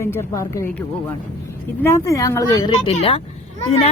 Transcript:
Adventure പാർക്കിലേക്ക് പോവുകയാണ്. ഇതിനകത്ത് ഞങ്ങൾ കയറിയിട്ടില്ല.